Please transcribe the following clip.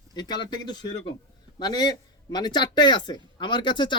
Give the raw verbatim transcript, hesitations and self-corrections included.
এই কালারটা কিন্তু সেরকম, মানে মানে চারটাই আছে আমার কাছে।